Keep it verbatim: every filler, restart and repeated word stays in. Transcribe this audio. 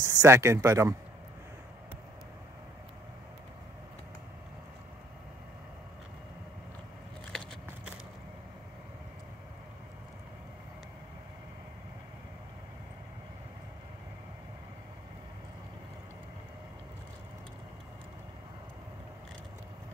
Second, but um.